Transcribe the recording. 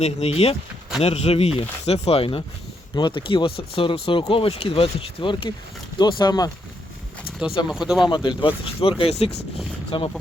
Не гниє, не ржавіє, все файно. Ось такі ось сороковочки, 24-ки. То сама ходова модель, 24 SX, сама.